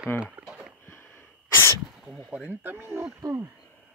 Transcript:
Como 40 minutos.